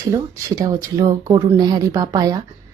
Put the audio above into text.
ছিল, সেটা হচ্ছিল গরুর নেহারি বা পায়া।